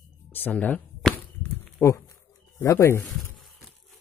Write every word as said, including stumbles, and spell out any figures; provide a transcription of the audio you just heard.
Sandal. Oh, ada apa ini?